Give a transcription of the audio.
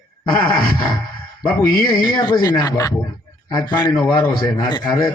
હા, બાપુ અહીંયા પછી ના બાપુ, આજ પાણીનો વારો છે ને હવે.